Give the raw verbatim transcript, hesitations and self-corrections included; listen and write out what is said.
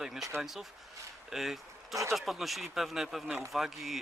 Mieszkańców, którzy też podnosili pewne, pewne uwagi.